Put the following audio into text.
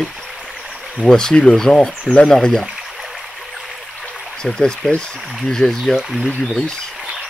Voici le genre Planaria. Cette espèce, Dugesia lugubris,